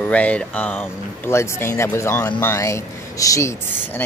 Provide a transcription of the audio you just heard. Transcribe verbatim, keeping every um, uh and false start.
Red um, blood stain that was on my sheets, and I